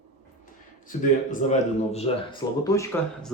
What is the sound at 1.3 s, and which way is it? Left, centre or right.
Speech, centre.